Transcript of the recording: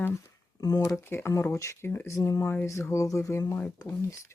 Мороки, морочки знімаю, з голови виймаю повністю.